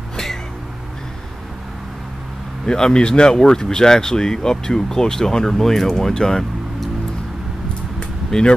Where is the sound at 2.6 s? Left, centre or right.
Centre.